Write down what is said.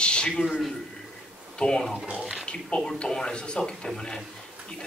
지식을 동원하고 기법을 동원해서 썼기 때문에 이.